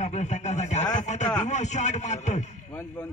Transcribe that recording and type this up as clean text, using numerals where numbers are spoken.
आपल्या संघासाठी. आता मात्र दिवस शॉट मारतोय.